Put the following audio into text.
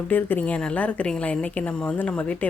எப்படி இருக்கிறீங்க? நல்லா இருக்கிறீங்களா? இன்றைக்கி நம்ம வந்து நம்ம வீட்டை